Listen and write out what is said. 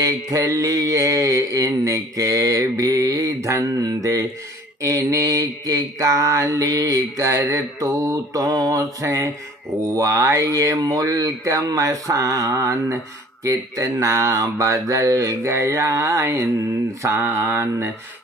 देख लिए इनके भी धंधे, इन्हीं की काली करतूतों से हुआ ये मुल्क मसान। कितना बदल गया इंसान।